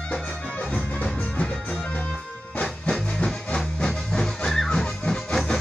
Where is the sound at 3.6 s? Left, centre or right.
Centre.